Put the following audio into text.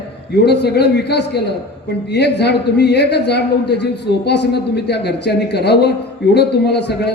एवढं सगळं विकास केलं, पण एक झाड तुम्ही एकच झाड लावून त्याची जोपासना तुम्ही त्या घरच्यांनी करावं, एवढं तुम्हाला सगळ्या.